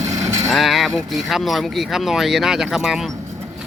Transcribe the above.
มุงกี่คำหน่อยมุงกี่คำหน่อยอย่าน่าจะขมำ